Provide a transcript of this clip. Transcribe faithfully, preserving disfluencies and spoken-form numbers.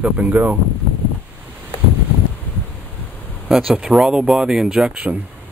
Up and go. That's a throttle body injection.